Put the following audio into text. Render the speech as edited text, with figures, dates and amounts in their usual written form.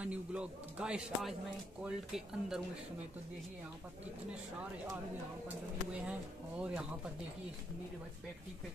New blog. Guys आज मैं cold के अंदर हूँ इस समय। तो देखिए यहाँ पर कितने सारे आलू यहाँ पर लगे हुए हैं और यहाँ पर देखिए मेरे भाई पैकेट।